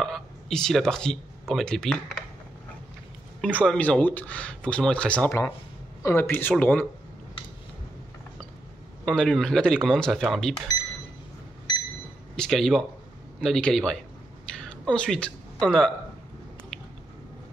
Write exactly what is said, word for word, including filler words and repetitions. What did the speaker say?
Ici la partie pour mettre les piles. Une fois mise en route, le fonctionnement est très simple, hein. On appuie sur le drone, on allume la télécommande, ça va faire un bip. Il se calibre, là il est calibré. Ensuite, on a